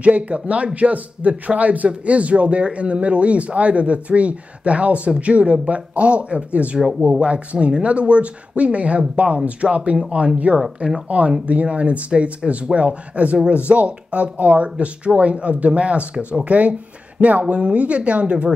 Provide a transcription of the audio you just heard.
Jacob, not just the tribes of Israel there in the Middle East, either the three, the house of Judah, but all of Israel will wax lean. In other words, we may have bombs dropping on Europe and on the United States as well as a result of our destroying of Damascus, okay? Now, when we get down to verse